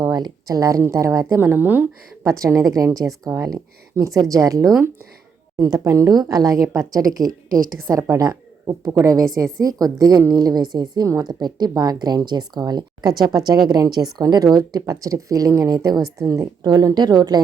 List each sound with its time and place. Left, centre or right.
0.0 s a sound: right
0.4 s a woman's voice: right
1.4 s speech: right
2.2 s a woman's voice: right
4.2 s speech: right
5.8 s a woman's voice: right
6.3 s speech: right
7.9 s a woman's voice: right
9.0 s speech: right
10.3 s a woman's voice: right
11.0 s a woman's voice: right
11.3 s a woman's voice: right
13.1 s speech: right
16.6 s a woman's voice: right